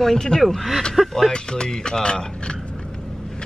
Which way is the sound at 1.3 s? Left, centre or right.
Left.